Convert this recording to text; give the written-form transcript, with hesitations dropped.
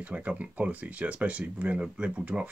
Kind of government policies yet, especially within a liberal democracy.